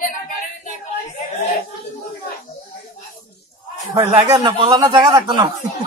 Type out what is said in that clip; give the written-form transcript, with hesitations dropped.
ভাই লাগেন না, পলানোর জায়গা থাকতো না।